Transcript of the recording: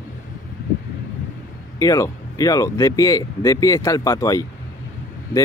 Míralo, míralo, de pie está el pato ahí. De